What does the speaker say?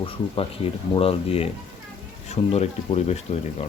পশু পাখির মুরাল দিয়ে সুন্দর একটি পরিবেশ তৈরি করা।